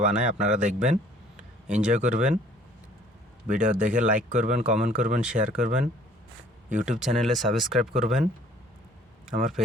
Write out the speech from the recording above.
বানায়, আপনারা দেখবেন, এনজয় করবেন। ভিডিও দেখে লাইক করবেন, কমেন্ট করবেন, শেয়ার করবেন, ইউটিউব চ্যানেলে সাবস্ক্রাইব করবেন, আমার।